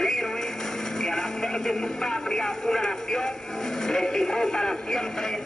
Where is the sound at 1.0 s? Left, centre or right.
Centre.